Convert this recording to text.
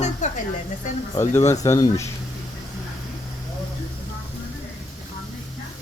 Sen tak ellerine. Sen Eldiven seninmiş.